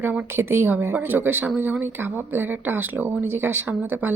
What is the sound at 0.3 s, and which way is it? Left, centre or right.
Speech, right.